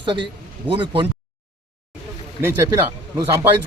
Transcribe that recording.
వస్తుంది భూమి కొంచెం. నేను చెప్పిన నువ్వు సంపాదించు.